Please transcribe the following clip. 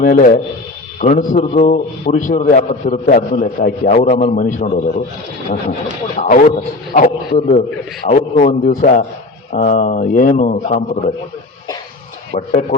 ಮೇಲೆ ಗಂಡಸರದು ಪುರುಷರದು ಯಾವತ್ತಿರುತ್ತೆ ಅದನ್ನು ಲೆಕ್ಕ ಹಾಕಿ. ಅವ್ರ ಆಮೇಲೆ ಮನುಷ್ಯಕೊಂಡು ಹೋದರು. ಅವ್ರದ್ದು ಒಂದು ದಿವಸ ಏನು ಸಾಂಪ್ರದಾಯ ಬಟ್ಟೆ.